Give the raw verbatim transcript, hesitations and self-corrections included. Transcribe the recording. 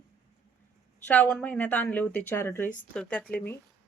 श्रावण महिन्यात आणले होते चार ड्रेस, तर त्यातले मी.